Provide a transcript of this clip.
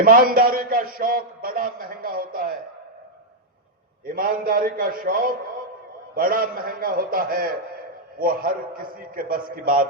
ईमानदारी का शौक बड़ा महंगा होता है। ईमानदारी का शौक बड़ा महंगा होता है, वो हर किसी के बस की बात।